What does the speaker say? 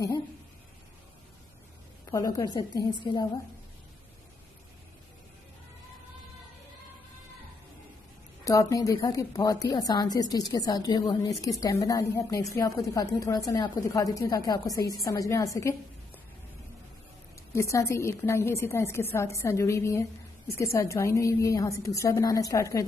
हैं, फॉलो कर सकते हैं। इसके अलावा तो आपने देखा कि बहुत ही आसान से स्टिच के साथ जो है वो हमने इसकी स्टेम बना ली है। अपने इसलिए आपको दिखाती हूँ, थोड़ा सा मैं आपको दिखा देती हूँ ताकि आपको सही से समझ में आ सके। जिस तरह से एक बनाई है इसी तरह इसके साथ इस तरह जुड़ी हुई है, इसके साथ ज्वाइन हुई हुई है। यहाँ से दूसरा बनाना स्टार्ट कर।